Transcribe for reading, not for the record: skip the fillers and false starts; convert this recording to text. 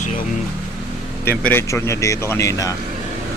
Yung temperature niya dito kanina.